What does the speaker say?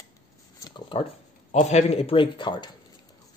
Code card, of having a break card.